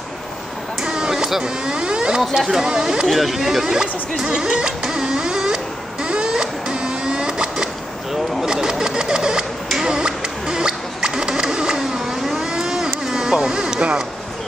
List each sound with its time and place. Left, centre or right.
0.8 s speech: centre
3.1 s speech: centre
4.2 s music: centre
6.0 s printer: right
9.8 s a sound: centre